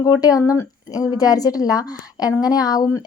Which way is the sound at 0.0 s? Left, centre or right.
Left.